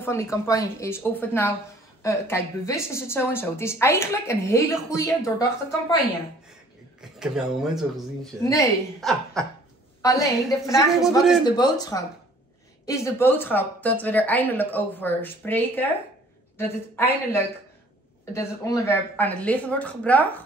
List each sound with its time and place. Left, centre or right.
0.0 s a woman's voice: centre
7.0 s a woman's voice: centre
10.9 s a woman's voice: centre
11.4 s a woman's voice: centre